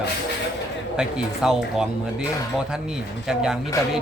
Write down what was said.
แต่กี้เซาของเหมือนเด้บ่ทันมีหยังจักอย่างมีแต่เว